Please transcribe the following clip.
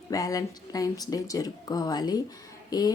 Valentine's day జరుపుకోవాలి. ఏ.